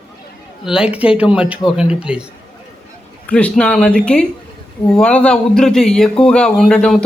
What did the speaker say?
Like చేయటం మర్చిపోకండి please. Krishna నదికి వరద ఉధృతి ఎక్కువగా ఉండటంతో.